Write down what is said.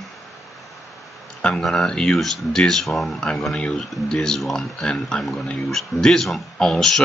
I'm gonna use this one, I'm gonna use this one, and I'm gonna use this one also.